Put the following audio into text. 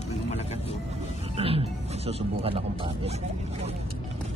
Malakas mo. Susubukan akong patis.